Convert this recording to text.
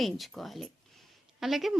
వేయించుకోవాలి. అలాగే.